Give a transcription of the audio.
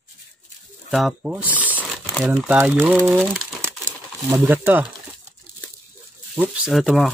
Tapos, meron tayong mabigat to. Oops, ano to mga